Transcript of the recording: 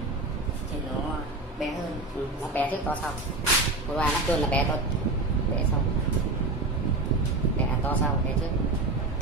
Thì nó bé hơn. Ừ, nó bé trước to sau. Qua nó cơn là bé to, bé sau, bé to sau, bé trước.